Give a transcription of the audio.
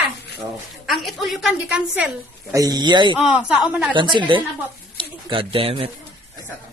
Ang Eat All You Can gi-cancel. Ay ay. Oh, sao man na. Cancel, eh? God damn it.